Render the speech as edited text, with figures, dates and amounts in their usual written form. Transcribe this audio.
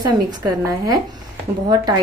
सा मिक्स करना है, बहुत टाइट।